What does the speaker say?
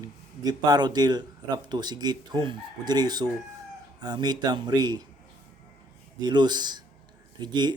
Giparo del Rapto sigit hum poderoso mitam Rey de los.